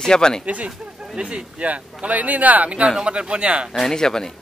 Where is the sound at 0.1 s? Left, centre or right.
Left.